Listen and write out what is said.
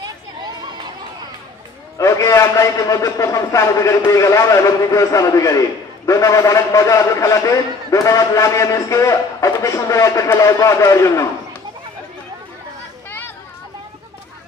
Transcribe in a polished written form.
ওকে, আমরা ইতিমধ্যে প্রথম স্থান অধিকারী পেয়ে গেলাম এবং দ্বিতীয় স্থান অধিকারী। ধন্যবাদ, অনেক মজা লাগলো খেলাতে। ধন্যবাদ লামিয়া মিসকে অত্যন্ত সুন্দর একটা খেলা উপহার দেওয়ার জন্য।